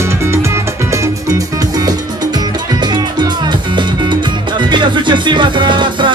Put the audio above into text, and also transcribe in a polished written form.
La sfida successiva tra